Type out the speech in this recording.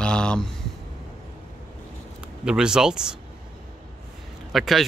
The results. Occasionally.